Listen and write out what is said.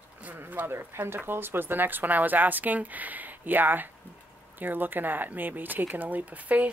Mother of Pentacles was the next one I was asking. Yeah, you're looking at maybe taking a leap of faith.